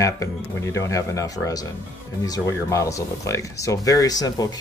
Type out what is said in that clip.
Happen when you don't have enough resin, and these are what your models will look like. So very simple.